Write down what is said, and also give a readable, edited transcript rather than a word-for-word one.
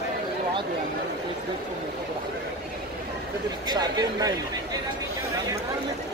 وقعدوا يعني البيت بيتكم وخدوا راحتكم. فضلت ساعتين نايمة. لما قامت.